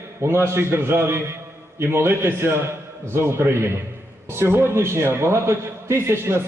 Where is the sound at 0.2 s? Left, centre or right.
Right.